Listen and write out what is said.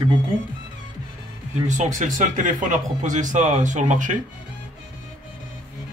Beaucoup. Il me semble que c'est le seul téléphone à proposer ça sur le marché.